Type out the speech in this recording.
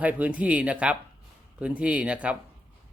ให้พื้นที่นะครับ พื้นที่นะครับ